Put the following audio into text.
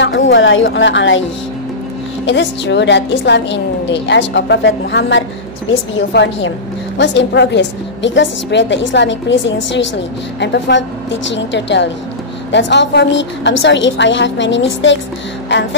Ya'lu wa la yu'la alayh. It is true that Islam in the age of Prophet Muhammad, peace be upon him, was in progress because he spread the Islamic preaching seriously and performed teaching totally. That's all for me. I'm sorry if I have many mistakes, and